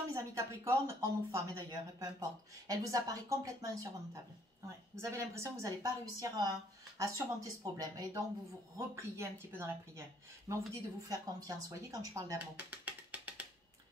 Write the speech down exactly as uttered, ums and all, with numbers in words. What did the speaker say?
Mes amis Capricornes, hommes ou femmes d'ailleurs, peu importe, elle vous apparaît complètement insurmontable. Ouais. Vous avez l'impression que vous n'allez pas réussir à, à surmonter ce problème. Et donc, vous vous repliez un petit peu dans la prière. Mais on vous dit de vous faire confiance. Vous voyez, quand je parle d'amour.